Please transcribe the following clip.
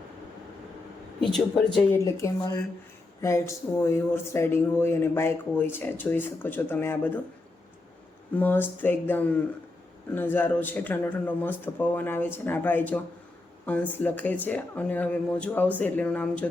Beach ઉપર જઈએ એટલે કેમલ રાઇડ્સ હોય, હોર્સ રાઇડિંગ હોય અને બાઇક હોય છે. જોઈ શકો છો તમે, આ બધું મસ્ત એકદમ નજારો છે. ઠંડો ઠંડો મસ્ત પવન આવે છે અને આ ભાઈ જો અંશ લખે છે અને હવે મોજું આવશે એટલે એનું નામ જો.